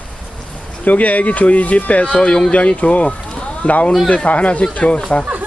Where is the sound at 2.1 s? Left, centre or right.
Left.